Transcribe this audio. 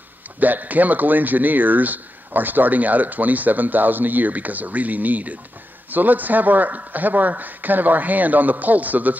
that chemical engineers are starting out at $27,000 a year because they're really needed. So let's have our kind of our hand on the pulse of the